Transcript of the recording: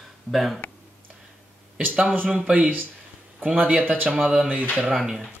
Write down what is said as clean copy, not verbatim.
Ben. Estamos nun país cunha dieta chamada mediterránea.